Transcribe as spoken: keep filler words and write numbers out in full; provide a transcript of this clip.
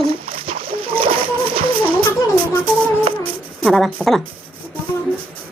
ആ, ബാ ബാ, പെട്ടെന്നാ.